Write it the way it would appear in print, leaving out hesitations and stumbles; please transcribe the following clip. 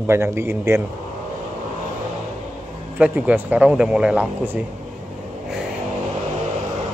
Banyak di inden. Flat juga sekarang udah mulai laku sih.